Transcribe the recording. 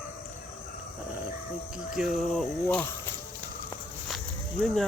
Pergi ke wah. Ianya.